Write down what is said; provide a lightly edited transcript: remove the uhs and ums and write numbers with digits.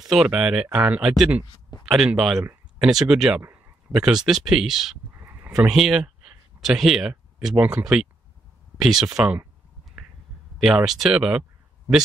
Thought about it, and I didn't buy them, and it's a good job, because this piece from here to here is one complete piece of foam. The RSTurbo, this